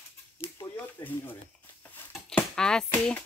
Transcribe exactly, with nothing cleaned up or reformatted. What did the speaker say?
Y coyote, señores. Ah, sí.